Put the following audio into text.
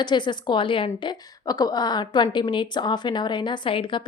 చేసేసుకోవాలి అంటే ఒక 20 minutes, half an hour అయినా సైడ్గా.